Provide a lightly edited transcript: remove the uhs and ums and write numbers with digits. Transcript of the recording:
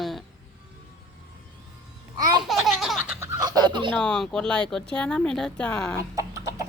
ฝากพี่น้องกดไลค์กดแชร์นำให้เด้อจ้า